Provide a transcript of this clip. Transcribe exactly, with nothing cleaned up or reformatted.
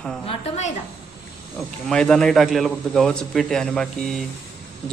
हां. Not maida. Okay, मैदा नाही टाकलेलं, फक्त गव्हाचं पीठ आहे आणि बाकी.